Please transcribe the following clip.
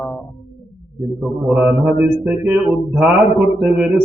কিন্তু কোরআন হাদিস থেকে উদ্ধার করতে পেরেছে।